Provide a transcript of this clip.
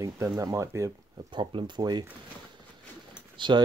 then that might be a problem for you. So